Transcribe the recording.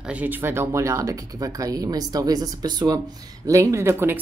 A gente vai dar uma olhada aqui que vai cair, mas talvez essa pessoa lembre da conexão.